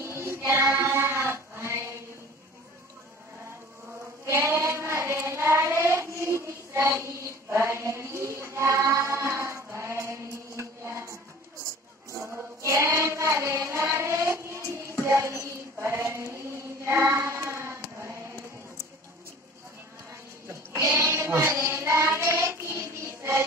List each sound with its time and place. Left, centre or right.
0.0 s child singing: right
4.3 s child singing: right
12.6 s child singing: right
20.1 s goat: right
20.9 s child singing: right